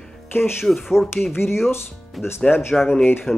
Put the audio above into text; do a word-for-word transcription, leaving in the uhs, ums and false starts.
Can shoot four K videos. The Snapdragon eight